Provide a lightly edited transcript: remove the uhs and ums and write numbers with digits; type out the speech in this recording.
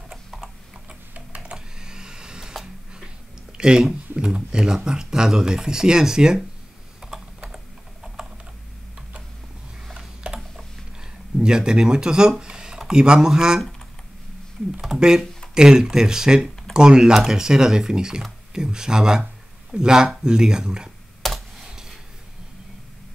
En el apartado de eficiencia ya tenemos estos dos y vamos a ver el tercer con la tercera definición que usaba la ligadura.